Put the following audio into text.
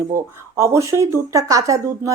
নেব। অবশ্যই দুধটা কাঁচা দুধ নয়।